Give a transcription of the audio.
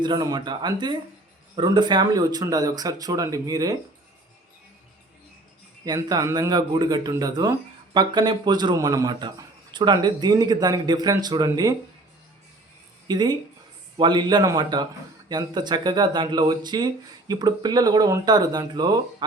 అనమాట. అంతే రెండు ఫ్యామిలీ వచ్చి ఉండదు. ఒకసారి చూడండి మీరే ఎంత అందంగా గూడు కట్టి ఉండదు. పక్కనే పూజ రూమ్ అన్నమాట. చూడండి దీనికి దానికి డిఫరెన్స్ చూడండి. ఇది వాళ్ళ ఇల్లు అన్నమాట. ఎంత చక్కగా దాంట్లో వచ్చి ఇప్పుడు పిల్లలు కూడా ఉంటారు దాంట్లో.